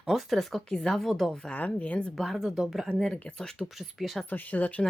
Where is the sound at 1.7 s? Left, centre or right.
Left.